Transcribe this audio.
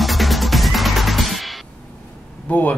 Boa.